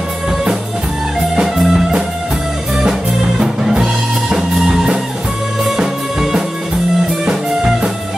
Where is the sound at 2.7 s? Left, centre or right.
Centre.